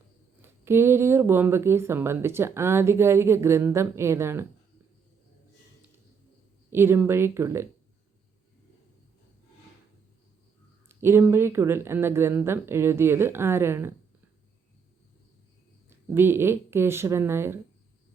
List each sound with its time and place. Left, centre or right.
0.4 s speech: centre
6.7 s speech: centre
10.8 s speech: centre
15.9 s speech: centre